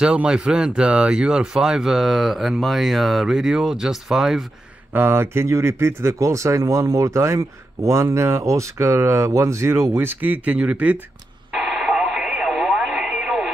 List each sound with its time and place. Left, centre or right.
0.0 s speech: centre
4.9 s speech: right
11.5 s radio: centre